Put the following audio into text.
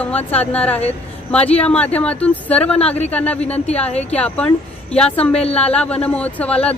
संवाद साधणार आहेत. माझी या माध्यमातून सर्व नागरिकांना विनंती आहे की आपण या संमेलनाला, वनमहोत्सवाला.